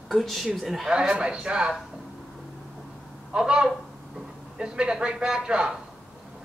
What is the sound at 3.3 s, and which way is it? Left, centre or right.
A man's voice, centre.